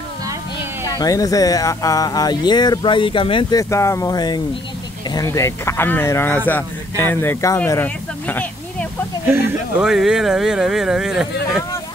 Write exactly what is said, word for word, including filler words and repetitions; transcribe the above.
Imagínense, a, a, ayer prácticamente estábamos en, en Decameron, o sea, en Decameron. Eso, mire, mire, Uy, mire, mire, mire, mire.